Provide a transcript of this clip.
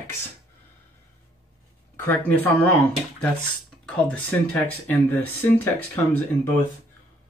Correct me if I'm wrong. That's called the Syntex, and the Syntex comes in both.